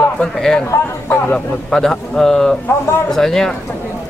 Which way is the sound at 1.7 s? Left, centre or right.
Centre.